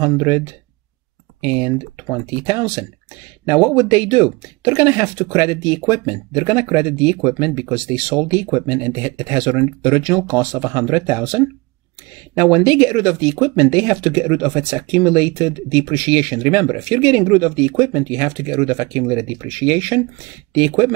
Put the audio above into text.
120,000. Now, what would they do? They're going to have to credit the equipment. They're going to credit the equipment because they sold the equipment and it has an original cost of 100,000. Now, when they get rid of the equipment, they have to get rid of its accumulated depreciation. Remember, if you're getting rid of the equipment, you have to get rid of accumulated depreciation. The equipment